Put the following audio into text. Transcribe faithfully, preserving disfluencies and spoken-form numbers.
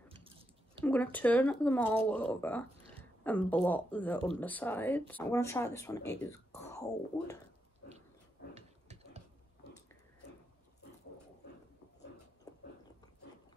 I'm gonna turn them all over and blot the undersides. I'm gonna try this one, it is cold.